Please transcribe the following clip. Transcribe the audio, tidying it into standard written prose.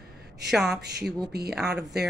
shop. She will be out of there.